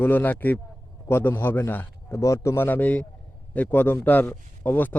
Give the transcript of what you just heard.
এগুলো নাকি কদম হবে না। তো বর্তমান আমি এই কদমটার অবস্থা।